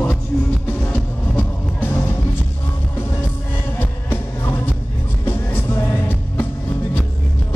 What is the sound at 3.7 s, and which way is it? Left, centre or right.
Music, left.